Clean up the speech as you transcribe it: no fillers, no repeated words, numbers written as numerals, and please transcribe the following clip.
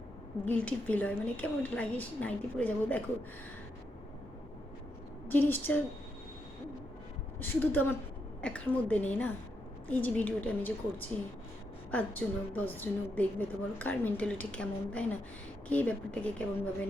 Guilty feel হয়, মানে কেমন একটা লাগে, নাইটি পরে যাবো। দেখো জিনিসটা শুধু তো আমার একার মধ্যে নেই না, এই যে ভিডিওটা আমি যে করছি, 5 জন হোক 10 জন হোক দেখবে, তো বলো কার মেন্টালিটি কেমন, তাই না? কে ব্যাপারটাকে কেমনভাবে।